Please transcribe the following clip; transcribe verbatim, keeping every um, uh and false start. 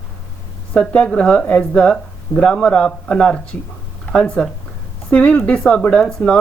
Satyagraha as the grammar of anarchy. Answer: Civil disobedience. Non.